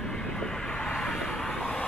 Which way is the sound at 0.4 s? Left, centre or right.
Centre.